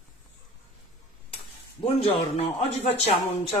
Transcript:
Buongiorno, oggi facciamo un